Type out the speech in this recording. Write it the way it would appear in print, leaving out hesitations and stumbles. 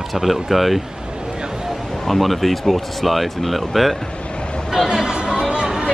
Have to have a little go on one of these water slides in a little bit.